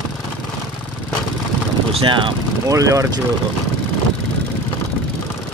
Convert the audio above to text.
Tembusnya Mulyorejo.